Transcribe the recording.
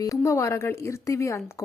ತುಂಬಾ ವಾರಗಳು ಇರ್ತೀವಿ.